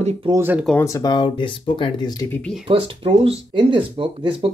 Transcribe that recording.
The pros and cons about this book and this DPP. First pros in this book